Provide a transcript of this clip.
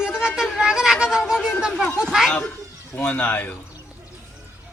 રાગે રાગે તો એકદમ ભડકો થાય. આ ફોન આવ્યો.